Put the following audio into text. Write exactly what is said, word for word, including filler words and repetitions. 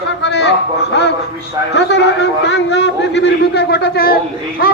সরকারের যত রকম দাঙ্গা পৃথিবীর বুকে ঘটেছে সব।